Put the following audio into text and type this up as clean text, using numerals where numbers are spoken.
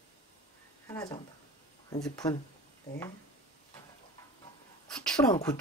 하나 정도. 한 스푼. 네. 후추랑 고추.